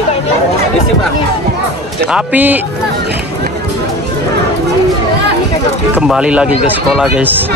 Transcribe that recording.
Api kembali lagi ke sekolah guys.